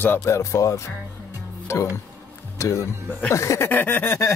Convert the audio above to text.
Up out of 5. Do them. Do them.